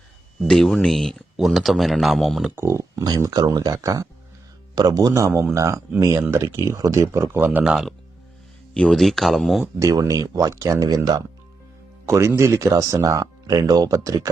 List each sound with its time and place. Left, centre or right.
0.4 s speech: centre
2.6 s speech: right
6.7 s speech: right
7.3 s speech: right
7.6 s speech: centre
9.7 s speech: right
10.8 s speech: right
12.0 s speech: right